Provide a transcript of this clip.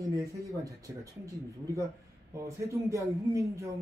세계관 자체가 천지인이죠. 우리가 세종대왕 훈민정.